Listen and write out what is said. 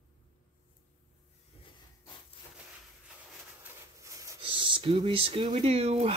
Scooby Scooby Doo.